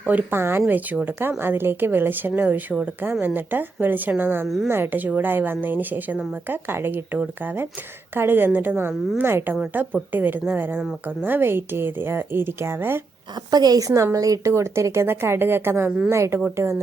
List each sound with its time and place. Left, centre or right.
0.1 s speech: right
0.3 s a woman's voice: right
4.4 s a woman's voice: centre
4.7 s a woman's voice: right
13.5 s a woman's voice: right